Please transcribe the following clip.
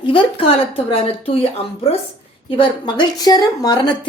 இவர் காலத்தவரான தூய அம்ப்ரோஸ் இவர் மகிழ்ச்சியர மரணத்தை